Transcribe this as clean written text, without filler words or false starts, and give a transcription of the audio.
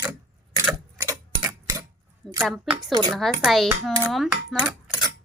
ตำพริกสดนะคะ ใส่หอมเนาะ